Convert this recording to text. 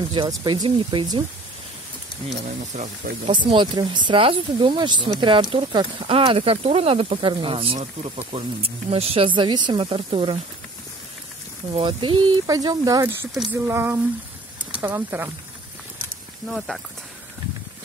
Делать? Поедим, не поедим? Не, наверное, сразу пойдем. Посмотрим. Сразу ты думаешь, смотря Артур как... А, так Артура надо покормить. А, ну Артура покормим. Мы сейчас зависим от Артура. Вот, и пойдем дальше по делам. Тарам-тарам. Ну, вот так вот.